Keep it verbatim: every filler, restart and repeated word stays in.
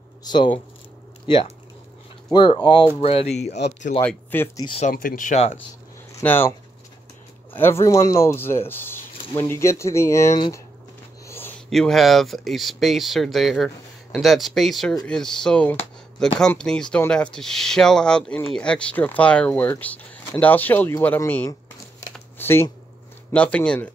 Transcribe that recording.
So, yeah. We're already up to like fifty something shots. Now, everyone knows this. When you get to the end, you have a spacer there, and that spacer is so the companies don't have to shell out any extra fireworks. And I'll show you what I mean. See? Nothing in it.